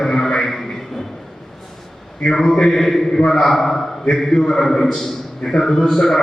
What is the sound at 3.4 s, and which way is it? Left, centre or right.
A man's voice, centre.